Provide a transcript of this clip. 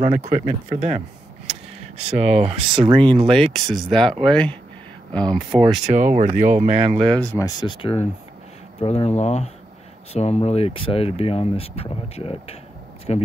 Run equipment for them. So Serene Lakes is that way. Foresthill, where the old man lives, my sister and brother-in-law. So I'm really excited to be on this project. It's going to be